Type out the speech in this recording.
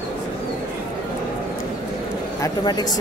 Automatic.